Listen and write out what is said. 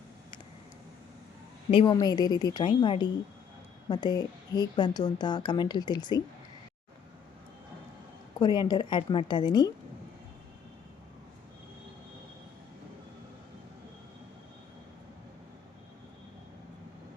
ನೀವೊಮ್ಮೆ ಇದೇ ರೀತಿ ಟ್ರೈ ಮಾಡಿ ಮತ್ತು ಹೇಗೆ ಬಂತು ಅಂತ ಕಮೆಂಟಲ್ಲಿ ತಿಳಿಸಿ. ಕೊರಿಯಾಂಡರ್ ಆ್ಯಡ್ ಮಾಡ್ತಾಯಿದ್ದೀನಿ.